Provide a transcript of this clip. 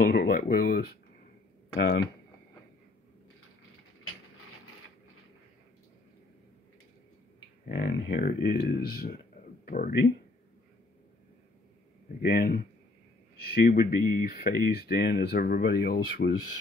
That wheel is. And here is Birdie. Again, she would be phased in as everybody else was.